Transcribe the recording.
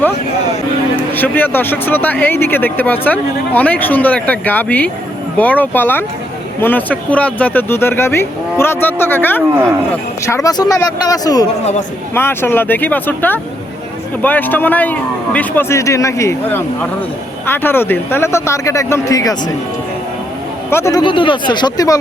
সুপ্রিয় দর্শক শ্রোতা, এই দিকে দেখতে পাচ্ছেন অনেক সুন্দর একটা গাভী, বড় পালান, মনে হচ্ছে কুরাত জাতের দুধের গাভী। কুরাত জাত তো কাকা? ষাড় বাছুর না বাকনা বাছুর? মাশাল্লাহ, দেখি বাছুরটা বয়সটা মনে হয় 20-25 দিন নাকি? 18 দিন। তাহলে তো টার্গেট একদম ঠিক আছে। কতটুকু দুধ হচ্ছে সত্যি বল?